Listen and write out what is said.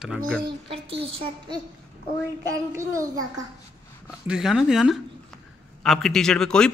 इतना गंद। मेरी पर टी शर्ट पे कोई पेन भी नहीं लगा। दिखाना दिखाना, आपकी टी शर्ट पे कोई।